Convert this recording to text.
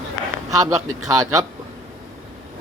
ห้ามลักเด็ดขาดครับ